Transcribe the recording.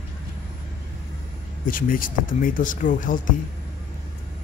which makes the tomatoes grow healthy.